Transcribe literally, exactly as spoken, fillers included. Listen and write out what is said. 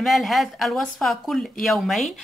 هذه الوصفة كل يومين.